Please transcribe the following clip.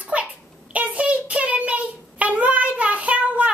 Quick! Is he kidding me? And why the hell